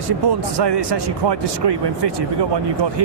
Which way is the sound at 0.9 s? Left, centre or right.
Right.